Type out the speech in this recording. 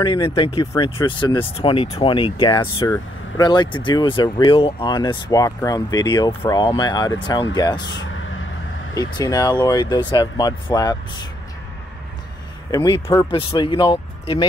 Morning, and thank you for interest in this 2020 Gasser. What I'd like to do is a real honest walk around video for all my out-of-town guests. 18 alloy does have mud flaps. And we purposely, you know, it may